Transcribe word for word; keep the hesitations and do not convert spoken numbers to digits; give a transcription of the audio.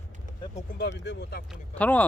볶음밥인데 뭐 딱 보니까. 타롱아.